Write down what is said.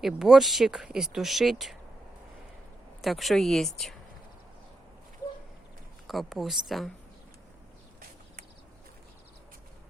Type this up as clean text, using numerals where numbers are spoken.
І борщик, і стушить. Так що есть капуста.